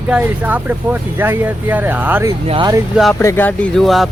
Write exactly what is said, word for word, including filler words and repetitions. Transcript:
Guys, આપણે પહોંચી જઈએ અત્યારે હારીજ ને હારીજ. આપણે ગાડી જો આ.